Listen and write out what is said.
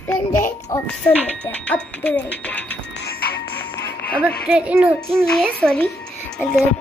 Option होता है upgrade. अब अपग्रेडिंग होती नहीं है, सॉरी।